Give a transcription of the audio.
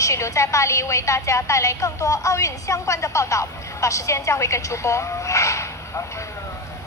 续留在巴黎，为大家带来更多奥运相关的报道。把时间交回给主播。